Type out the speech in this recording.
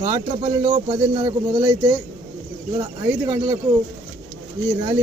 కాట్రపల్లిలో 10:30కు మొదలైతే ఇవాళ 5 గంటలకు ఈ ర్యాలీ.